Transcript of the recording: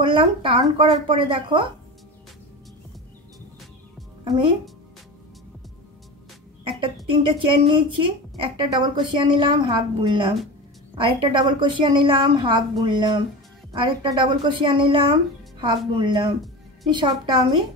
করলাম। টার্ন করার পরে দেখো আমি একটা তিনটে চেন নিয়েছি, একটা ডাবল ক্রোশিয়া নিলাম, হাফ বুনলাম, আরেকটা ডাবল ক্রোশিয়া নিলাম, হাফ বুনলাম, আরেকটা ডাবল ক্রোশিয়া নিলাম, হাফ বুনলাম, সবটা আমি।